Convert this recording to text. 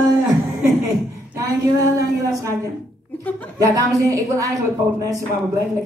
Dankjewel, dankjewel, schatje. Ja, dames en heren, ik wil eigenlijk polonaise, maar we blijven lekker.